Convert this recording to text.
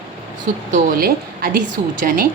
ಸುತ್ತೋಲೆ, ಅಧಿಸೂಚನೆ.